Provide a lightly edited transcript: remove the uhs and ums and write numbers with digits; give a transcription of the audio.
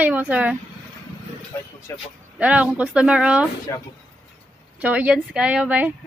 Ay mo, sir. Dara akong customer oh. Choyans kayo bay.